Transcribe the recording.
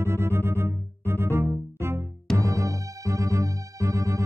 (no speech)